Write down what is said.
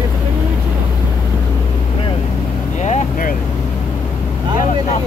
Yeah? Nearly.